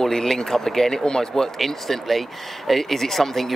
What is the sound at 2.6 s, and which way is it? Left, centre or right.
Speech, centre.